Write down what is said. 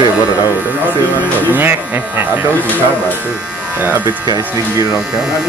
What are those? I know what you're talking about too. Yeah, I bet you can't sneak and get it on camera.